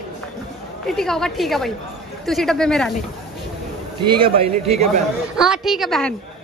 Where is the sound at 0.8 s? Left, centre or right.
Centre.